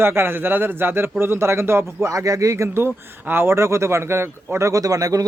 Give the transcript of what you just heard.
আকার আছে। যাদের প্রয়োজন তারা কিন্তু আগে আগেই কিন্তু অর্ডার করতে পারেন, এগুলো।